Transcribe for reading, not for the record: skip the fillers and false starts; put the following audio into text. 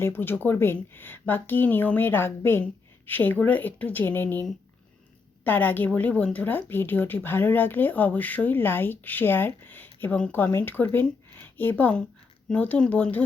পুজো করবেন বা কী নিয়মে রাখবেন সেগুলো একটু জেনে নিন। তার আগে বলি বন্ধুরা, ভিডিওটি ভালো লাগলে অবশ্যই লাইক, শেয়ার এবং কমেন্ট করবেন এবং নতুন বন্ধু।